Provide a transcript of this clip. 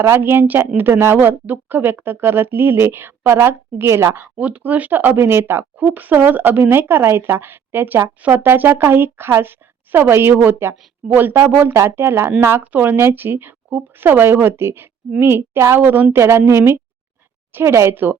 पराग यांच्या निधनावर दुःख व्यक्त करत लिहिले, पराग गेला. उत्कृष्ट अभिनेता. खूप सहज अभिनय करायचा. त्याच्या स्वतःच्या काही खास सवयी होत्या. बोलता बोलता त्याला नाक चोळण्याची खूप सवय होती. मी त्यावरून त्याला नेहमी छेडायचो.